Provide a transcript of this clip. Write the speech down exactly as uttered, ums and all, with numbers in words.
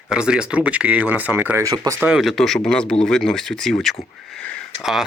Розріз трубочки, я його на самий краєшок поставив для того, щоб у нас було видно ось цю цівочку. А.